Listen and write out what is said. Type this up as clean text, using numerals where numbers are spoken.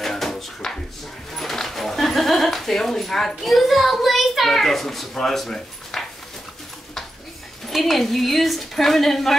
Man, those cookies. They only had one. Use a laser. That doesn't surprise me. Gideon, you used permanent marker.